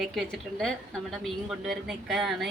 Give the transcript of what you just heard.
വെച്ചിട്ടുണ്ട്. നമ്മുടെ മീൻ കൊണ്ടുവരുന്ന ഇക്കയാണ്.